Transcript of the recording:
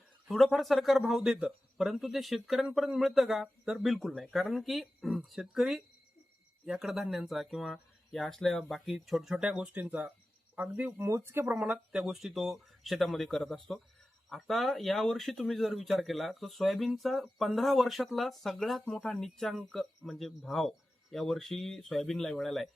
थोडंफार सरकार भाव देतं, परंतु ते शेतकऱ्यांपर्यंत मिळतं का? तर बिलकुल नाही. कारण की शेतकरी या कडधान्यांचा किंवा या असल्या बाकी छोट्या छोट्या गोष्टींचा अगदी मोजक्या प्रमाणात त्या गोष्टी तो शेतामध्ये करत असतो. आता यावर्षी तुम्ही जर विचार केला तर सोयाबीनचा 15 वर्षातला सगळ्यात मोठा निच्चांक म्हणजे भाव या वर्षी सोयाबीनला मिळाला आहे.